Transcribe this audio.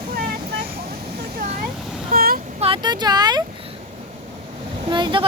একবার কত জল, কত জল নদীতে।